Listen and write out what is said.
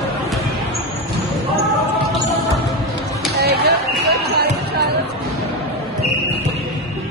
Hey, good try, good try.